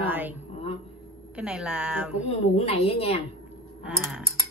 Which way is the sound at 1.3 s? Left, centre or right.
Centre.